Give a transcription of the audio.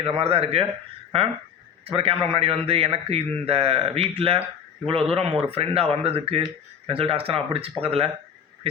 மாதிரி தான் இருக்குது. அப்புறம் கேமரா முன்னாடி வந்து எனக்கு இந்த வீட்டில் இவ்வளோ தூரம் ஒரு ஃப்ரெண்டாக வந்ததுக்கு சொல்லிட்டு அர்ச்சனா பிடிச்சி பக்கத்தில்.